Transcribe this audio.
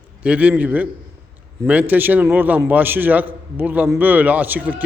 Dediğim gibi menteşenin oradan başlayacak. Buradan böyle açıklık.